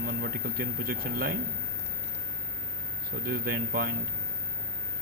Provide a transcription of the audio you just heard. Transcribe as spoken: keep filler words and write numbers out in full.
One vertical thin projection line. So this is the end point.